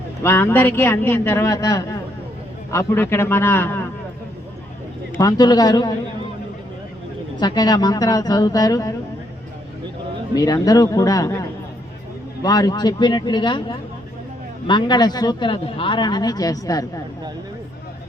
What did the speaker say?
అందరికీ అందిన తర్వాత అప్పుడు ఇక్కడ మన పంతులు గారు చక్కగా మంత్రాలు చదువుతారు. మీరందరూ కూడా వారు చెప్పినట్లుగా మంగళసూత్ర ధారణని చేస్తారు.